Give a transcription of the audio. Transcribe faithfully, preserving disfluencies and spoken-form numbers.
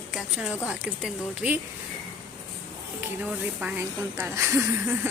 Caption ಒಳಗೂ ಹಾಕಿರ್ತೇನೆ ನೋಡ್ರಿ. ಆಕಿ ನೋಡ್ರಿಪ್ಪ ಹೆಂಗೆ ಕುಂತಾಳ.